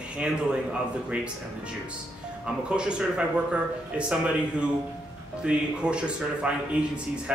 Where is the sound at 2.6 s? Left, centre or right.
Centre.